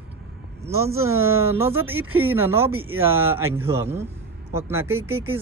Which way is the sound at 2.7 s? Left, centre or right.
Right.